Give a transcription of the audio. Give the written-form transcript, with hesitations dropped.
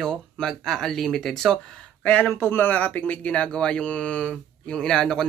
Mag-unlimited. So, kaya naman po mga kapigmate ginagawa yung inaano ko.